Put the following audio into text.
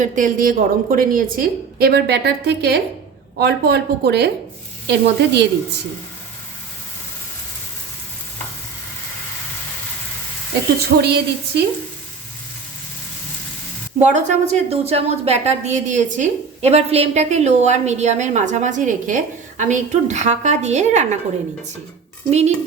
তেল দিয়ে গরম করে নিয়েছি। এবার ব্যাটার থেকে অল্প অল্প করে এর মধ্যে দিয়ে দিচ্ছি, একটু ছড়িয়ে দিচ্ছি। বড় চামচের 2 চামচ ব্যাটার দিয়ে দিয়েছি। এবার ফ্লেমটাকে লো আর মিডিয়ামের মাঝামাঝি রেখে আমি একটু ঢাকা দিয়ে রান্না করে নিচ্ছি। মিনিট।